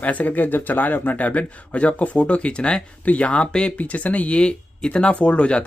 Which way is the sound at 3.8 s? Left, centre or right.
Left.